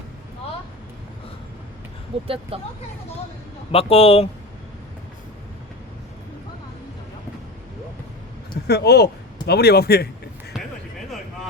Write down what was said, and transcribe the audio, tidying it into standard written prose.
못됐다. 막공. 오, 마무리해, 마무리해. 매너지 매너 임마.